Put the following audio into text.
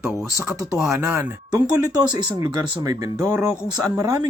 Sa katotohanan. Tungkol ito sa isang lugar sa may Mindoro kung saan maraming